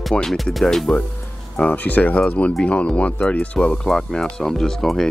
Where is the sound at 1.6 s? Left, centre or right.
Left.